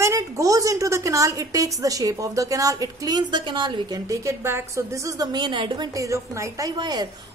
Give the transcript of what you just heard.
When it goes into the canal, it takes the shape of the canal, it cleans the canal, we can take it back. So this is the main advantage of NiTi wire.